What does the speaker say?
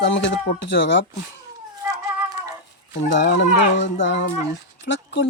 നമുക്കിത് പൊട്ടിച്ച് നോക്കാം. എന്താണെന്തോ എന്താണ് ഫ്ലക്ക്.